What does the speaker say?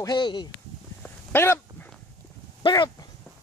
Hey, back it up! Back it up!